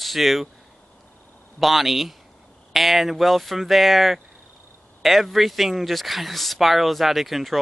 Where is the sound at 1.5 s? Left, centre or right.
Centre.